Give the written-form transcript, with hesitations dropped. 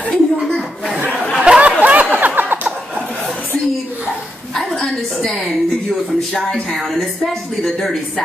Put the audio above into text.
In your mouth. See, I would understand if you were from Chi-Town, and especially the dirty South.